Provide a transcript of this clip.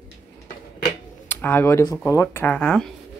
Agora eu vou colocar.